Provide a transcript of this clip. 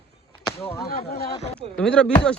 તો મિત્રો, બીજો.